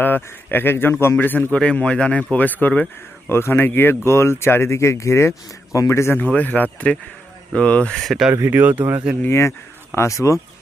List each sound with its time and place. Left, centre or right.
0.0 s speech: left
3.2 s speech: left
6.1 s speech: left
8.0 s speech: centre
8.4 s speech: right
9.9 s speech: left